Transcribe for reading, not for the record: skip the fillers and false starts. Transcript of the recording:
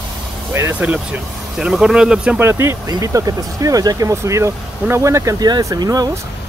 Puede ser la opción. Si a lo mejor no es la opción para ti, te invito a que te suscribas, ya que hemos subido una buena cantidad de seminuevos.